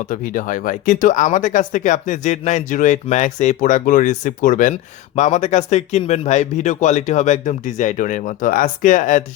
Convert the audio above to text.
মতো ভিডিও হয় ভাই। কিন্তু আমাদের কাছ থেকে আপনি Z908 Max এই প্রোডাক্টগুলো রিসিভ করবেন বা আমাদের কাছ থেকে কিনবেন ভাই, ভিডিও কোয়ালিটি হবে একদম ডিজাইটনের মতো। আজকে।